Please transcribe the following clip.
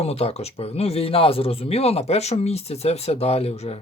Також, ну, війна, зрозуміло, на першому місці, це все далі вже.